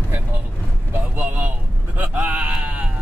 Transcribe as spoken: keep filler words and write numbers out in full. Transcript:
Emang bawa mau.